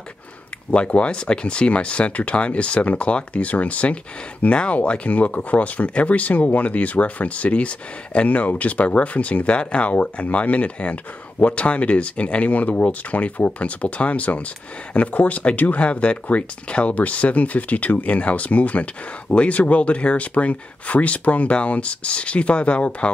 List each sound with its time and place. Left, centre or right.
0.7 s speech: left